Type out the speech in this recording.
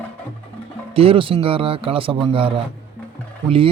ತೇರು ಸಿಂಗಾರ ಕಳಸ ಬಂಗಾರ. ಹುಲಿಯೇ.